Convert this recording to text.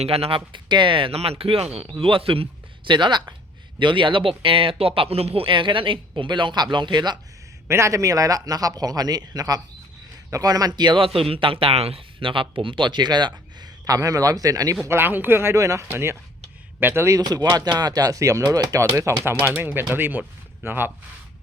อนกันนะครับ แก้น้ำมันเครื่องรั่วซึมเสร็จแล้วล่ะ เดี๋ยวเหลือระบบแอร์ตัวปรับอุณหภูมิแอร์แค่นั้นเอง ผมไปลองขับลอง test ละไม่น่าจะมีอะไรละนะครับ ของคันนี้นะครับ แล้วก็น้ำมันเกียร์รั่วซึมต่างๆนะครับ ผมตรวจเช็คให้ละ ทำให้มา100%อันนี้ผมก็ล้างห้องเครื่องให้ด้วยนะอันนี้ แบตเตอรี่รู้สึกว่าจะเสื่อมแล้วด้วยจอดไว้2-3 วันแม่งแบตเตอรี่หมดนะครับ